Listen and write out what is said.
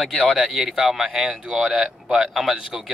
I get all that E85 in my hands and do all that, but I might just go get.